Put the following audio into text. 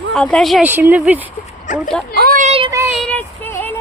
Arkadaşlar şimdi biz burada.